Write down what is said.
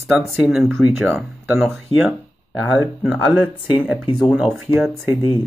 Stunt-Szenen in Preacher. Dann noch hier, erhalten alle 10 Episoden auf 4 CDs.